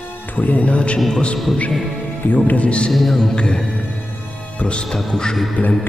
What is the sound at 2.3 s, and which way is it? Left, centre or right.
Speech, left.